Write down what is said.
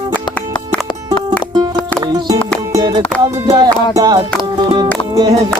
সেই সিন্ধুকের কবজায় আটা চতুর্দিকে।